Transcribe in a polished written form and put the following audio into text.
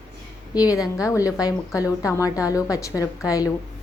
ఈ విధంగా ఉల్లిపాయ ముక్కలు, టమాటాలు, పచ్చిమిరపకాయలు.